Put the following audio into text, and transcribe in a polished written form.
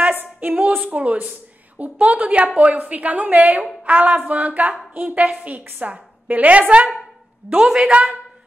E músculos. O ponto de apoio fica no meio, a alavanca interfixa. Beleza? Dúvida?